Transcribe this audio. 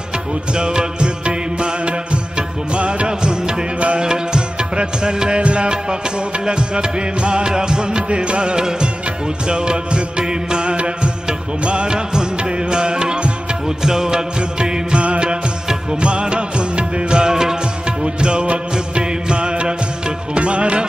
اوده وه که بیماره که خماره غوندې وه. پرته لیلا په خوب لکه بیماره غوندې وه، اوده وه که بیماره که خماره غوندې وه، اوده وه که بیماره که خماره غوندې وه، اوده وه که بیماره که خماره.